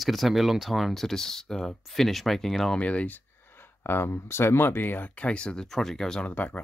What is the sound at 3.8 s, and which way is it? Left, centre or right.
Speech, left.